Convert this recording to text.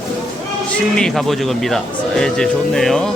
신미 갑오징어입니다. 사이즈 좋네요.